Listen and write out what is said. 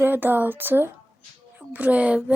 Buraya da 6. Buraya.